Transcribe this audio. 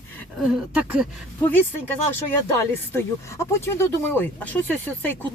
Так по відстані казала, що я далі стою. А потім думаю, ой, а щось ось оцей кут.